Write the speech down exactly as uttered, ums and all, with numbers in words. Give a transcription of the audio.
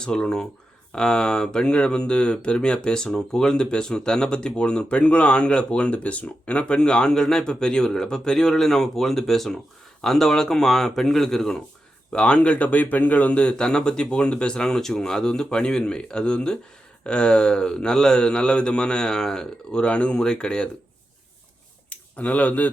சொல்லணும். பெண்களை வந்து பெருமையாக பேசணும், புகழ்ந்து பேசணும், தன்னை பற்றி புகழ்ந்து, பெண்களும் ஆண்களை புகழ்ந்து பேசணும். ஏன்னா பெண்கள் ஆண்கள்னால் இப்போ பெரியவர்கள், அப்போ பெரியவர்களை நம்ம புகழ்ந்து பேசணும். அந்த வழக்கம் பெண்களுக்கு இருக்கணும். ஆண்கள்கிட்ட போய் பெண்கள் வந்து தன்னை பற்றி புகழ்ந்து பேசுகிறாங்கன்னு வச்சுக்கோங்க, அது வந்து பணிவின்மை. அது வந்து நல்ல நல்ல விதமான ஒரு அணுகுமுறை கிடையாது. அதனால் வந்து.